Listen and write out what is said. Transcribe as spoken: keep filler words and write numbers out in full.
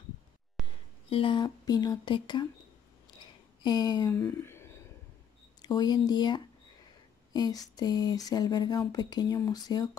La Pinacoteca eh, hoy en día este, se alberga un pequeño museo.